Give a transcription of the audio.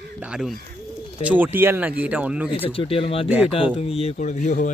দারুণ। চটিয়াল নাকি এটা অন্য কিছু? চটিয়াল মাদি, এটা তুমি ইয়ে করে দিও।